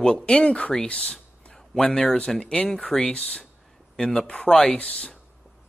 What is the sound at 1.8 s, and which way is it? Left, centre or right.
A man's voice, centre.